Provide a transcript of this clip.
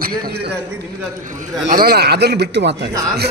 ನೀರಿಗಾಗ್ಲಿ ನಿಮಗಾಗ್ಲಿ ತೊಂದರೆ. ಅದಲ್ಲ, ಅದನ್ನು ಬಿಟ್ಟು ಮಾತಾಡಿ.